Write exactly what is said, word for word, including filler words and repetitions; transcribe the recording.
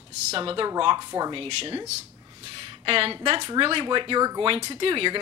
some of the rock formations. And that's really what you're going to do. You're gonna